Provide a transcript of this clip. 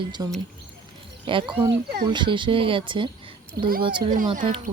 জমি। এখন ফুল শেষ হয়ে গেছে, 2 বছরের মাথায় ফুল।